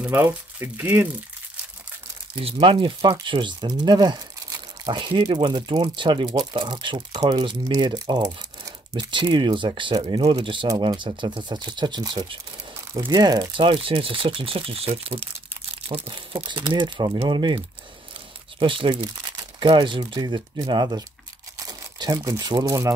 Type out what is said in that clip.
Them out again. These manufacturers, they never, I hate it when they don't tell you what the actual coil is made of, materials, etc. You know, they just say, oh, well, it's such and such. Well, yeah, it's always saying it's such and such and such, but what the fuck's it made from? You know what I mean? Especially the guys who do the, you know, the temp control, the one.